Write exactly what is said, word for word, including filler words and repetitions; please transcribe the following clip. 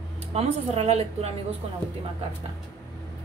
Vamos a cerrar la lectura, amigos, con la última carta.